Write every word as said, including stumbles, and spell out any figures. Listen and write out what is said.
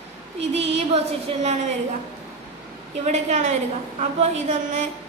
ഇത് ഈ പൊസിഷനിലാണ് വരിക, ഇവിടേക്കാണ് വരിക. അപ്പോൾ ഇതൊന്ന്.